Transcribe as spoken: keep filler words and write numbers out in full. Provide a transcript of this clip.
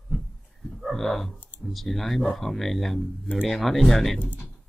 À, mình sẽ lấy bộ phận này làm màu đen hết đấy nha anh em.